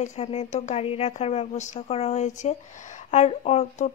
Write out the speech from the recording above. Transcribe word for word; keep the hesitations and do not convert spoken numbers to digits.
এখানে তো গাড়ি রাখার ব্যবস্থা করা হয়েছে। আর অত।